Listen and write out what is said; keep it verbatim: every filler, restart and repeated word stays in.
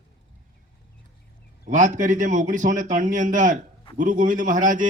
વાત કરી તેમ ઓગણીસો ને ત્રણની અંદર ગુરુ ગોવિંદ મહારાજે.